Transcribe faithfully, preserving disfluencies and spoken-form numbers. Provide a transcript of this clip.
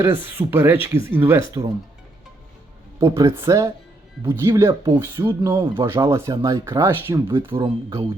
Через суперечки з інвестором. Попри це, будівля повсюдно вважалася найкращим витвором Гауді.